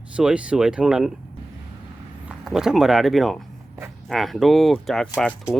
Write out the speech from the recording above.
สวยๆทั้งนั้น ว่าธรรมดาได้อพี่น้อง ดูจากปากถุง